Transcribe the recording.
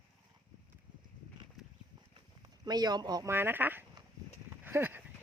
ไม่ยอมออกมานะคะ